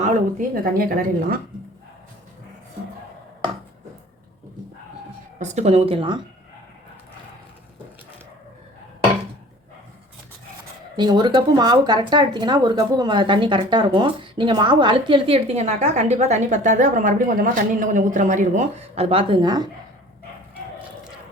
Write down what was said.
மாவில் ஊற்றி இந்த தண்ணியை கிளறிடலாம். ஃபஸ்ட்டு கொஞ்சம் ஊற்றிடலாம். நீங்கள் ஒரு கப்பு மாவு கரெக்டாக எடுத்திங்கன்னா ஒரு கப்பு தண்ணி கரெக்டாக இருக்கும். நீங்கள் மாவு அழுத்தி அழுத்தி எடுத்தீங்கன்னாக்கா கண்டிப்பாக தண்ணி பத்தாது. அப்புறம் மறுபடியும் கொஞ்சமாக தண்ணி இன்னும் கொஞ்சம் ஊற்றுற மாதிரி இருக்கும். அது பார்த்துங்க.